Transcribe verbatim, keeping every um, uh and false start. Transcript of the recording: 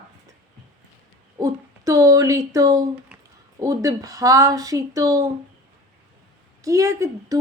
উত্তোলিত, উদ্ভাসিত, কি এক।